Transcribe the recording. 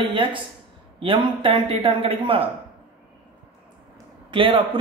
X m tan டீட்டான்னு கிடைக்குமா? கிளியரா?